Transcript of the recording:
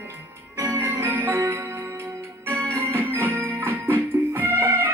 (no speech)